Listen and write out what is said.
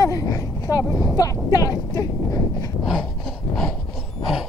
Stop. Fuck that.